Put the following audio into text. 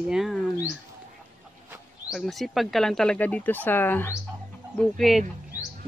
Ayan. Pag masipag ka lang talaga dito sa bukid.